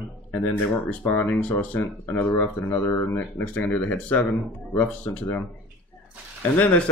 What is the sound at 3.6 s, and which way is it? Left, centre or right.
Speech, left.